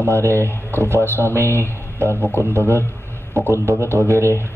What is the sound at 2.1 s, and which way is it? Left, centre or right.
Speech, left.